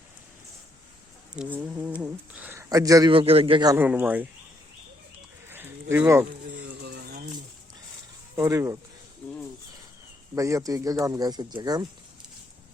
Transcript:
আজ রিবকের এক গান হন মাই। রিবক, ও রিবক ভাইয়া, তুই গান গাইছিস গান।